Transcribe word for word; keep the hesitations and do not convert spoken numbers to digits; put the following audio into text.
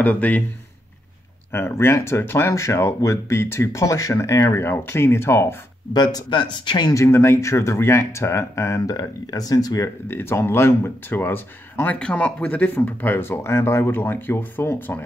Of the uh, reactor clamshell would be to polish an area or clean it off, but that's changing the nature of the reactor, and uh, since we are, it's on loan to us, I come up with a different proposal, and I would like your thoughts on it.